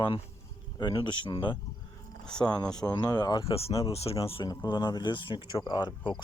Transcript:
Önü dışında sağına, soluna ve arkasına bu ısırgan suyunu kullanabiliriz. Çünkü çok ağır bir kokusu.